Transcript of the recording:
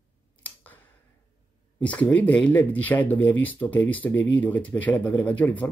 Mi scrive un'email dicendo: mi hai visto che hai visto i miei video, che ti piacerebbe avere maggiori informazioni.